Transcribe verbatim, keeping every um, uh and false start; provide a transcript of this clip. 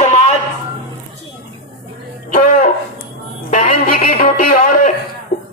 समाज जो बहन जी की ड्यूटी और।